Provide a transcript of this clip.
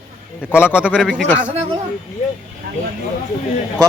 কলা কত করে বিক্রি করছে?